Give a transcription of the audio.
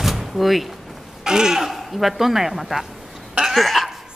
うい、うい、威張っとんなよ、また。